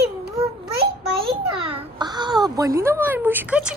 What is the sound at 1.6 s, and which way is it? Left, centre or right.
A child's voice, centre.